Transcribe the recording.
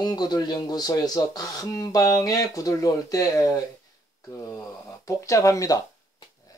구들연구소에서 큰 방에 구들 놓을 때 복잡합니다.